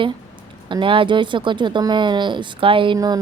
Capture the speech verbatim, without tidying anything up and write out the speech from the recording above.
અને આ જોઈ શકો છો તમે સ્કાય નો.